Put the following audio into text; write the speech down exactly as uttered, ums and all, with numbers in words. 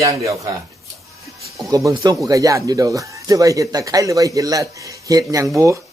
อย่างเดียวค่ะ กูก็เบิ่งส่งกูก็ย่านอยู่ดอก จะไปเห็ดตะไคร้หรือว่าเห็ดละเห็ดหยังบู